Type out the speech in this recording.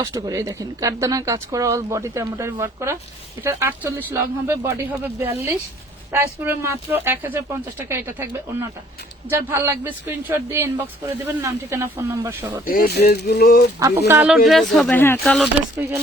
কষ্ট করে। এই দেখেন, কাঠদানার কাজ করা, অল বডিতে এমব্রয়ডারি ওয়ার্ক করা। এটা 48 লং হবে, বডি হবে 42। প্রাইস পড়বে মাত্র 1050 টাকা। এটা থাকবে ওন্নাটা। যার ভাল লাগবে স্ক্রিনশট দিয়ে ইনবক্স করে দিবেন, নাম, ঠিকানা, ফোন নাম্বার সহ, ঠিক এই আছে? ড্রেসগুলো আপু, কালো ড্রেস হবে। হ্যাঁ, কালো ড্রেস কই গেল?